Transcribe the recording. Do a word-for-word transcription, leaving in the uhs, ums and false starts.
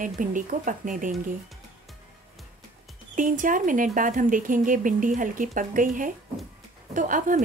भिंडी को पकने देंगे। तीन चार मिनट बाद हम देखेंगे भिंडी हल्की पक गई है। तो अब हम।